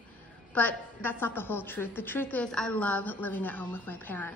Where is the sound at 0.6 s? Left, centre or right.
Centre.